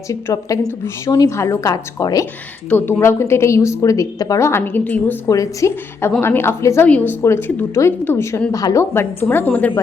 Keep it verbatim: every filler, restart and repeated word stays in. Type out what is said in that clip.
Magic ড্রপটা কিন্তু ভীষণই ভালো কাজ করে। তো তোমরাও কিন্তু এটা ইউজ করে দেখতে পারো। আমি কিন্তু ইউজ করেছি এবং আমি আফলেজাও ইউজ করেছি, দুটোই কিন্তু ভীষণ ভালো। বাট তোমরা তোমাদের।